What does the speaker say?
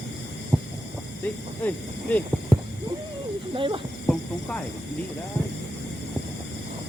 ติ๊ก เอ้ย นี่ ได้ปะ ตรงซ้ายนี่ก็ได้